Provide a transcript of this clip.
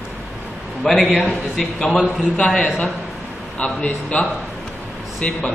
बन गया। जैसे कमल खिलता है ऐसा आपने इसका शेप बना।